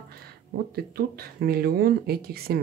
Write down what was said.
Вот и тут миллион этих семян.